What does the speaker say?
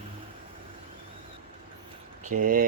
โอเค